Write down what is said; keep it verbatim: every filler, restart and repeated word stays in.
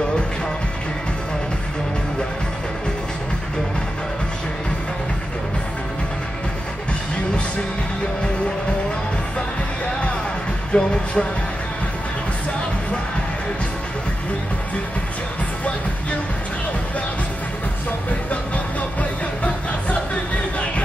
The cocking of no rifles, no marching of no feet. You see your world on fire. Don't try to act surprised. We did just what you told us. Something done on the way you felt us.